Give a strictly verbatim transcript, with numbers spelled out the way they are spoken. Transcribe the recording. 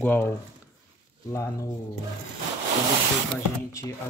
Igual lá no... Quando foi pra gente.